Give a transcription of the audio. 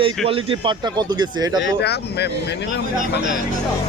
এই কোয়ালিটির পাটটা কত গেছে? এটা তো এটা মিনিমাম মানে।